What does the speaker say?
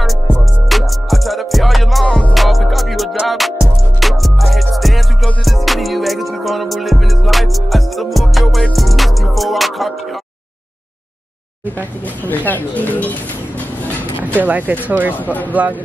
I try to pay all your loans off and cop you a driver. I had to stand too close to the city, you acting too vulnerable living this life. I still move your way from Houston before I cop you. We about to get some chopped cheese. I feel like a tourist vlogging.